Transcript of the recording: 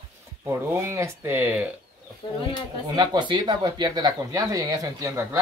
Por una cosita, pues pierde la confianza y en eso entiendo a Clara.